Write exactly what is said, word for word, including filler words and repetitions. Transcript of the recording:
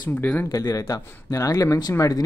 Design ಕಲ್ತೀರ, ಆಯಿತಾ? ನಾನು ಆಗಲೇ ಮೆನ್ಷನ್ ಮಾಡಿದ್ದೀನಿ.